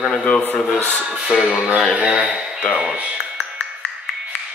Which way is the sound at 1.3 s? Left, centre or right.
Right.